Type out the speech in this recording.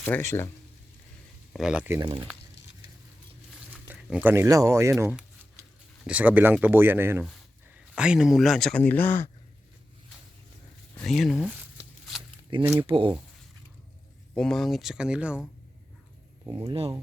Fresh lang. Malalaki naman oh. Ang kanila oh, ayan oh. Di sa kabilang tubo yan, ayan oh. Ay, namulaan sa kanila. Ayan oh. Tingnan niyo po oh. Pumangit sa kanila oh. Pumula oh.